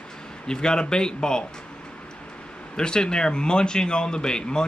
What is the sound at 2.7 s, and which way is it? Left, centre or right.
Speech, left.